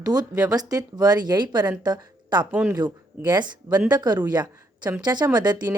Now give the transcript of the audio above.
दूध व्यवस्थित वर येईपर्यंत तापवून घेऊ. गॅस बंद करूया. चमच्याच्या मदतीने.